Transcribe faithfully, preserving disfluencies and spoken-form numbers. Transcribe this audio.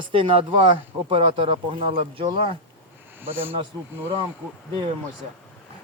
Частина два, оператора погнала бджола. Беремо наступну рамку, дивимося.